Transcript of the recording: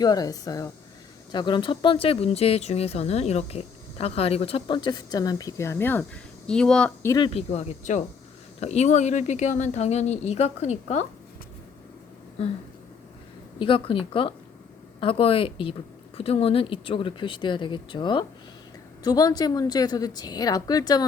비교하라 했어요. 자, 그럼 첫 번째 문제 중에서는 이렇게 다 가리고 첫 번째 숫자만 비교하면 2와 1을 비교하겠죠. 자, 2와 1을 비교하면 당연히 2가 크니까 2가 크니까 악어의 2, 부등호는 이쪽으로 표시돼야 되겠죠. 두 번째 문제에서도 제일 앞글자만.